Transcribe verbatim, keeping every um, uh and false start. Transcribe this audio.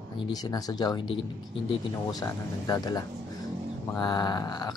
Hindi sinasadya o hindi, hindi kinukusa ng nagdadala. Mga.